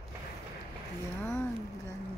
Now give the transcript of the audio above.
Yan, ganda.